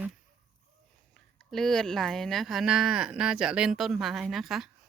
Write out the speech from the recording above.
เลือดไหลนะคะ น่าจะเล่นต้นไม้นะคะ